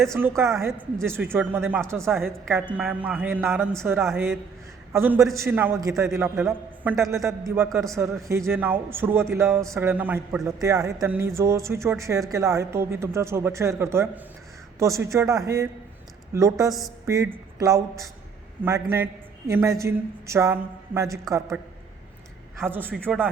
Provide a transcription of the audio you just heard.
बरेच लोक आहेत जे स्विचवर्डमध्ये मास्टर्स आहेत. कॅट मॅम आहे, नारन सर आहेत, अजून बरीचशी नावं घेता येतील आपल्याला. पण त्यातल्या त्यात दिवाकर सर हे जे नाव सुरुवातीला सगळ्यांना माहीत पडलं ते आहे. त्यांनी जो स्विचवर्ड शेअर केला आहे तो मी तुमच्यासोबत शेअर करतो आहे. तो स्विचवर्ड आहे lotus speed clouds magnet imagine charm magic carpet. हा जो स्विचवर्ड आहे.